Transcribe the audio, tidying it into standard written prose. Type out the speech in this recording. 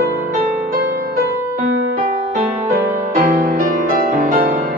(no speech)